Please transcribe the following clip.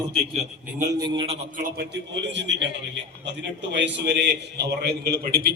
നിങ്ങൾ നിങ്ങളുടെ മക്കളെ പറ്റി പോലും ചിന്തിക്കേണ്ടതില്ല. 18 വയസ്സ് വരെ അവരെ നിങ്ങൾ പഠിപ്പിക്കുക.